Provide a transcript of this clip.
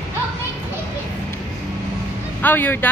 Oh, you're done?